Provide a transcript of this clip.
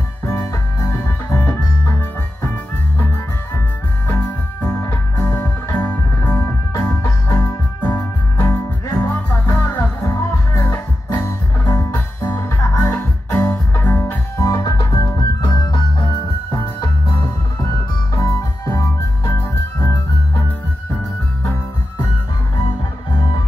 Y esto va para todas las cruces.